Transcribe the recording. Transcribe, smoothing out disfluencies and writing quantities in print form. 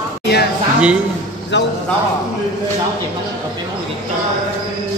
Yib.